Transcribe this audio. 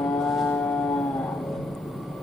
(no speech)